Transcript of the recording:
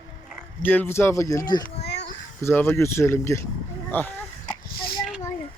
Gel bu tarafa gel gel. Bu tarafa götürelim gel. Ah.